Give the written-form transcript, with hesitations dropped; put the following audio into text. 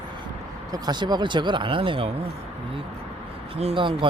저 가시박을 제거를 안 하네요. 이 한강.